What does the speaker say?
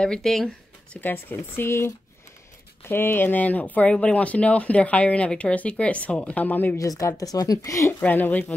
Everything so you guys can see. Okay, and then for everybody wants to know, they're hiring at Victoria's Secret. So now mommy just got this one randomly from.